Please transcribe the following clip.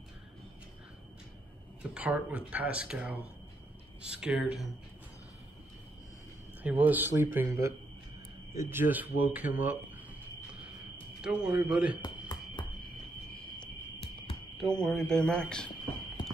The part with Pascal scared him. He was sleeping, but it just woke him up. Don't worry, buddy. Don't worry, Baymax.